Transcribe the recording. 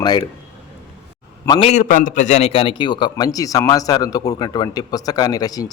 నాయుడు. మంగళగిరి ప్రాంత ప్రజానీకానికి ఒక మంచి సమాచారంతో కూడుకున్నటువంటి పుస్తకాన్ని రచించి.